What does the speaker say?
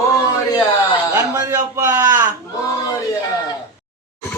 Morya. Ganpati Bappa. Morya.